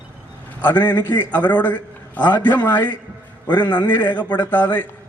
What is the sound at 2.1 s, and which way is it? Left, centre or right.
A man's voice, left.